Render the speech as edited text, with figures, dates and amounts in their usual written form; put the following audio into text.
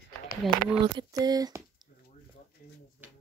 You guys look at this.